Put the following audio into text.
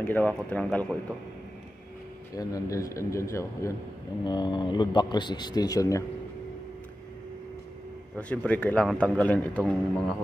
Ang ginawa ko, tinanggal ko ito. Ayan, nandyan siya. Oh. Ayan, yung load backrest extension niya. Pero siyempre, kailangan tanggalin itong mga